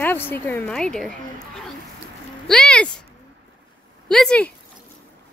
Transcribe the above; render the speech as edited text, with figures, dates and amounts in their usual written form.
I have a secret reminder. Liz! Lizzie!